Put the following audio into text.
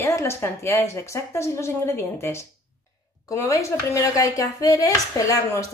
Voy a dar las cantidades exactas y los ingredientes. Como veis, lo primero que hay que hacer es pelar nuestra